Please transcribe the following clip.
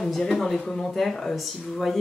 Vous me direz dans les commentaires si vous voyez